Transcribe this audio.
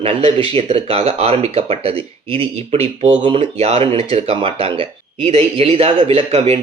நல்ல விஷயத்திற்காக ஆரம்பிக்கப்பட்டது. இது இப்படி போகும்னு யாரும் நினைச்சிருக்க மாட்டாங்க. இதை எளிதாக விளக்க வேண்டும்.